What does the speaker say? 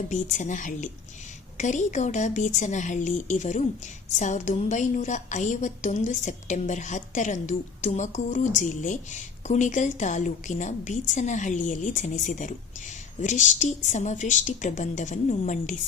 ಬೀಚನಹಳ್ಳಿ. ಕರಿಗೌಡ ಬೀಚನಹಳ್ಳಿ ಇವರು 1951 ಸೆಪ್ಟೆಂಬರ್ 10ರಂದು ತುಮಕೂರು ಜಿಲ್ಲೆ ಕುಣಿಗಲ್ ತಾಲೂಕಿನ ಬೀಚನಹಳ್ಳಿಯಲ್ಲಿ ಜನಿಸಿದರು. ವೃಷ್ಟಿ ಸಮವೃಷ್ಟಿ ಪ್ರಬಂಧವನ್ನು ಮಂಡಿಸಿ.